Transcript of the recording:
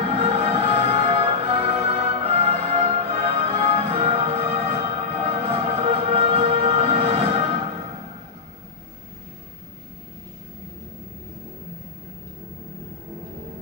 (no speech)